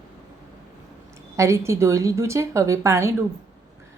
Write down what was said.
આ રીતથી ધોઈ લીધું છે. હવે પાણી.